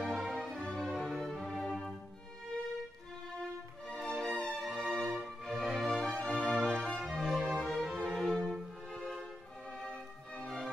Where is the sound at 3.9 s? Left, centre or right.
Centre.